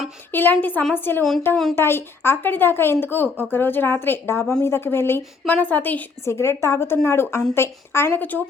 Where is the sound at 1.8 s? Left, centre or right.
Left.